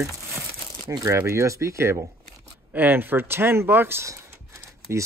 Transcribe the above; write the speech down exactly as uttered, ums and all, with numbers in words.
And grab a U S B cable. And for ten bucks, these